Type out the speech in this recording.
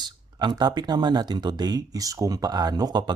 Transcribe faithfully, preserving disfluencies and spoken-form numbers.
Ang topic naman natin today is kung paano kapag